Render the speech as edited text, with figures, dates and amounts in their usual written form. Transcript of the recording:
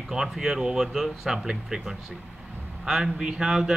Configure over the sampling frequency, and we have the